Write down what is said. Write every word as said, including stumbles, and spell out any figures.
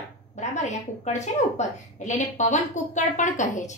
બરાબર? અહીંયા કુક્કડ છે ને ઉપર, એટલે એને પવન કુક્કડ પણ કહે છે.